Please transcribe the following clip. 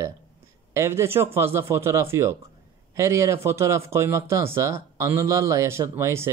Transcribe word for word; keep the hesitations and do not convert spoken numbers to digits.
Evde çok fazla fotoğrafı yok. Her yere fotoğraf koymaktansa anılarla yaşatmayı seviyor.